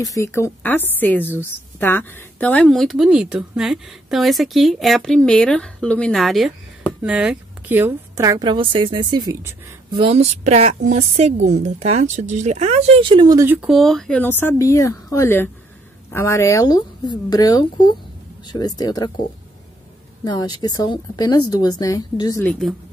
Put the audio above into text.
Ficam acesos, tá? Então, é muito bonito, né? Então, esse aqui é a primeira luminária, né, que eu trago pra vocês nesse vídeo. Vamos pra uma segunda, tá? Deixa eu desligar. Ah, gente, ele muda de cor, eu não sabia. Olha, amarelo, branco, deixa eu ver se tem outra cor. Não, acho que são apenas duas, né? Desliga.